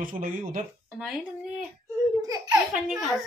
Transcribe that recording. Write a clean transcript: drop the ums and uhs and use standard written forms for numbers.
उसको लगी उधर। हमारी तुमने ये फन्नी कहाँ?